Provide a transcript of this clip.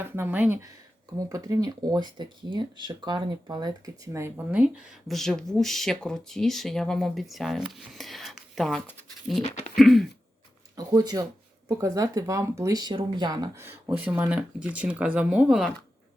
На мені. Кому потрібні ось такі шикарні палетки тіней. Вони вживу ще крутіші, я вам обіцяю. Так, і хочу показати вам ближче рум'яна. Ось у мене дівчинка замовила.